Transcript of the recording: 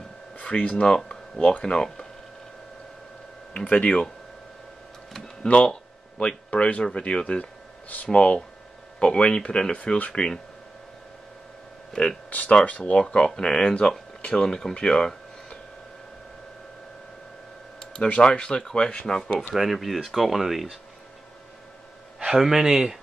Freezing up, locking up video. Not like browser video, the small, but when you put it into full screen, it starts to lock up and it ends up killing the computer. There's actually a question I've got for anybody that's got one of these. How many